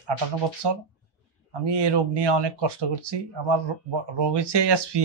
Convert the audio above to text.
58 বছর। আমি এই রোগ নিয়ে অনেক কষ্ট করছি। আমার রোগ হচ্ছে SP।